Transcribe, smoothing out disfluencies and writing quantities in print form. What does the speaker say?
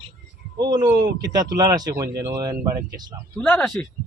ও নু কিতা তুলা রাশি কইন যেন, ও এন বাড়িত গেছলাম। তুলা রাশি?